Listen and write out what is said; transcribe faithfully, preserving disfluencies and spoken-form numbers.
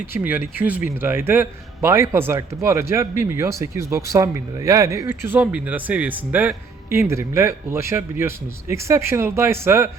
iki milyon iki yüz bin liraydı. Bayi pazarlıklı bu araca bir milyon sekiz yüz doksan bin lira, yani üç yüz on bin lira seviyesinde indirimle ulaşabiliyorsunuz. Exceptional'da ise